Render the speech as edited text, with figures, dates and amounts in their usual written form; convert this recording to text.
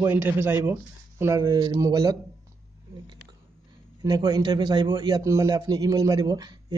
Interface আহিব আপোনাৰ মোবাইলত, এনেকুৱা ইণ্টাৰফেচ আহিব। ইয়াত মানে আপুনি ইমেইল মাৰিব।